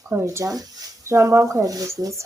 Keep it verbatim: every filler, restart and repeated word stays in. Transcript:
Koyacağım. Jambon koyabilirsiniz.